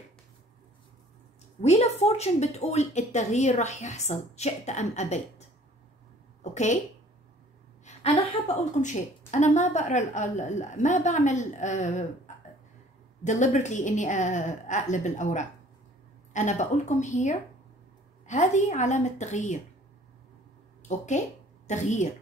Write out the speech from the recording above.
Wheel of Fortune بتقول التغيير راح يحصل شئت أم أبيت. Okay؟ أنا حابة أقول لكم شيء، أنا ما بقرأ، ما بعمل deliberately إني أقلب الأوراق. أنا بقول لكم here هذه علامة تغيير. Okay؟ تغيير.